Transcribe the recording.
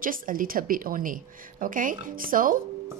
Just a little bit only. Okay, so.